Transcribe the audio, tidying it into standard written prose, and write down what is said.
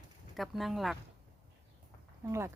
กับนางหลัก นางหลัก